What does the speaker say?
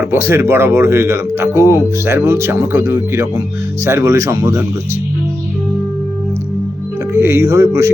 বসের বরাবর হয়ে গেলাম, তাকেও স্যার বলছে, আমাকেও কীরকম স্যার বলে সম্বোধন করছে। তাকে এইভাবে।